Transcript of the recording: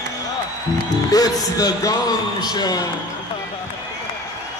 It's the Gong Show.